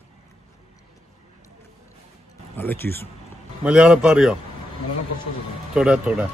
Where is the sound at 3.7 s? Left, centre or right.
Centre.